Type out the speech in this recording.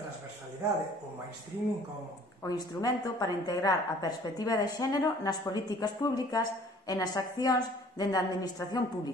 Transversalidade ou mainstreaming como o instrumento para integrar a perspectiva de xénero nas políticas públicas e nas accións dende a administración pública.